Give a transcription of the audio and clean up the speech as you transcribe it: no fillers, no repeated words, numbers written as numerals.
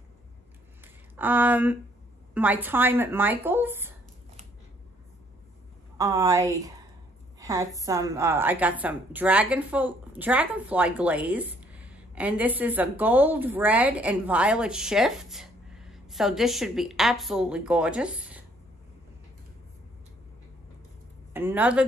My time at Michael's, I had some, I got some Dragonfly glaze, and this is a gold, red, and violet shift. So this should be absolutely gorgeous. Another